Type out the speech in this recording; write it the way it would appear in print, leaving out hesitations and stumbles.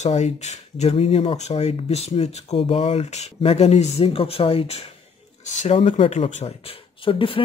Oxide, germanium oxide, bismuth, cobalt, manganese, zinc oxide, ceramic metal oxide. So different.